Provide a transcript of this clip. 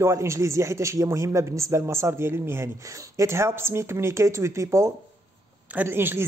اللغة الإنجليزية حيت هي مهمة بالنسبة للمسار ديالي المهني. It helps me communicate with people. هاد الإنجليزية.